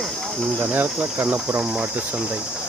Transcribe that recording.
இந்த நேரத்தில் கண்ணபுரம் மாட்டு சந்தை.